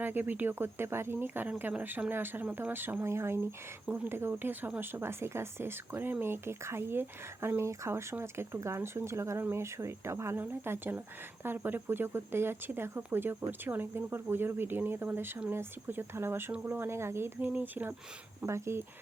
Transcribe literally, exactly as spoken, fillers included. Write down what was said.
আগে ভিডিও করতে পারিনি, কারণ ক্যামেরার সামনে আসার মতো আমার সময় হয়নি। ঘুম থেকে উঠে সমস্ত বাসি কাজ শেষ করে মেয়েকে খাইয়ে, আর মেয়ে খাওয়ার সময় আজকে একটু গান শুনছিল, কারণ মেয়ের শরীরটা ভালো নয় তার জন্য। তারপরে পুজো করতে যাচ্ছি। দেখো পুজো করছি, অনেকদিন পর পুজোর ভিডিও নিয়ে তোমাদের সামনে আসছি। পুজোর থালা বাসনগুলো অনেক আগেই ধুয়ে নিয়েছিলাম, বাকি।